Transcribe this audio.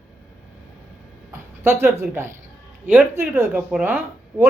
தத்து எடுத்துக்கிட்டாங்க. எடுத்துக்கிட்டதுக்கப்புறம் ஒரு